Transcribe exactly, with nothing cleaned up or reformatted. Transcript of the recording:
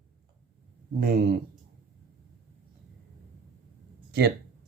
หนึ่ง เจ็ด